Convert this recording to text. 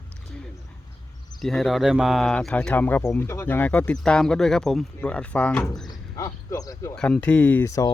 ที่ให้เราได้มาถ่ายทำครับผม ยังไงก็ติดตามกันด้วยครับผมรถอัดฟาง คันที่